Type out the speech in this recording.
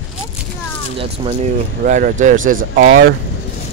That's my new ride right there. It says R.